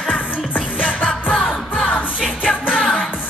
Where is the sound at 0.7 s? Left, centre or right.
Left.